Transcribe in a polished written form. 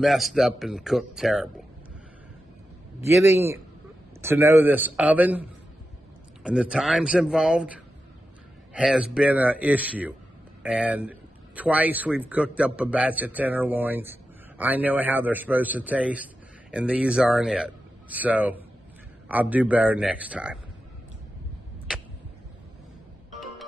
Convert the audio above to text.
Messed up and cooked terrible. Getting to know this oven and the times involved has been an issue. And twice we've cooked up a batch of tenderloins. I know how they're supposed to taste, and these aren't it. So I'll do better next time.